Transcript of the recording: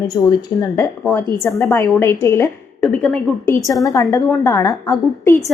ചോദിക്കുന്നുണ്ട്. അപ്പോൾ ആ ടീച്ചറിന്റെ ബയോഡേറ്റയിൽ to become a good teacher എന്ന് കണ്ടതുകൊണ്ടാണ് ആ ഗുഡ് ടീച്ചർ.